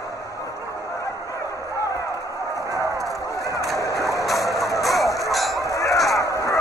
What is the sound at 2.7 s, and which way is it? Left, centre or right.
Run, right.